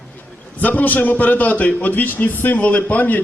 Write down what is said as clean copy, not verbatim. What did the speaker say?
Запрошуємо передати одвічні символи пам'яті.